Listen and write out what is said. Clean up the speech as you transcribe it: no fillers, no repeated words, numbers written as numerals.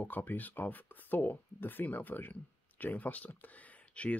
Copies of Thor, the female version, Jane Foster. She is.